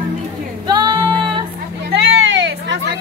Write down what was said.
2, 3. Hasta